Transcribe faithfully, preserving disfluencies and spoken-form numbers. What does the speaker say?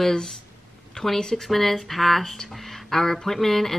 It was twenty-six minutes past our appointment, and